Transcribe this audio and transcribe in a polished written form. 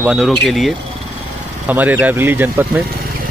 वानरों के लिए हमारे रायबरेली जनपद में।